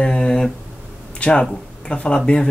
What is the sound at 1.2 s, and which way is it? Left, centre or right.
Speech, left.